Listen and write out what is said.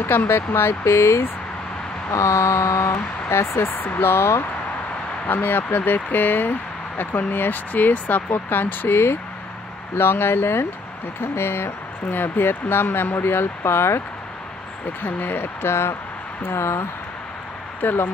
Welcome back my page SS blog. আমি আপনাদেরকে এখন নিয়ে আসছি Suffolk country long island. এখানে Vietnam Memorial park. এখানে একটা লম্বা।